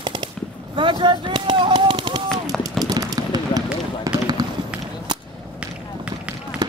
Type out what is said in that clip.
Max Rodrigo, home, home.